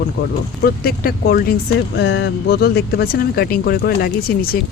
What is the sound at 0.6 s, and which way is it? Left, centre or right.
Speech, left.